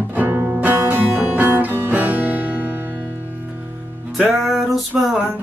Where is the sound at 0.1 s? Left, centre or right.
Right.